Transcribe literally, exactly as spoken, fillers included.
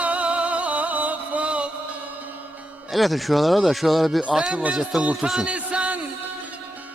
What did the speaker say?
Of of. Evet, şuralara da şuralara bir atıl vaziyetten kurtulsun. Sen.